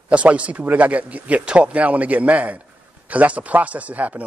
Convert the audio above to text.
That's why you see people that get talked down when they get mad, because that's the process that happening.